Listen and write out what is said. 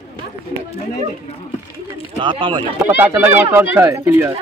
पता चला कि वहाँ टॉर्च है क्लियर।